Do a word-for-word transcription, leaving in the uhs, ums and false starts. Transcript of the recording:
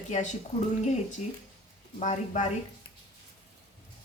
की अशी खुडून घ्यायची बारीक बारीक.